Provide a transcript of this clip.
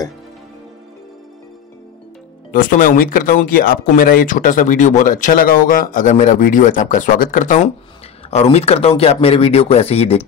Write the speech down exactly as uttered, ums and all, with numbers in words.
दोस्तों मैं उम्मीद करता हूं कि आपको मेरा ये छोटा सा वीडियो बहुत अच्छा लगा होगा। अगर मेरा वीडियो है तो आपका स्वागत करता हूं और उम्मीद करता हूं कि आप मेरे वीडियो को ऐसे ही देखते।